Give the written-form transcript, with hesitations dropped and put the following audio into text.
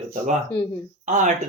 ಇರುತ್ತಲ್ವಾ, ಹ್ಮ್ ಹ್ಮ್ ಆ ಆರ್ಟ್.